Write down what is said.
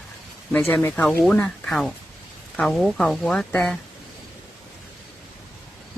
ไม่ใช่ไม่เข้าหูนะเข้าหูเข้าหัวแต่